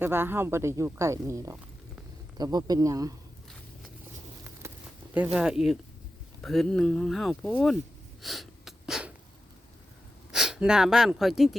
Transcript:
แต่ว่าเฮาบ่ได้อยู่ใกล้นี่ดอก ก็บ่เป็นหยัง แต่ว่าอีกผืนหนึ่งของเฮาพูน หน้าบ้านข่อยจ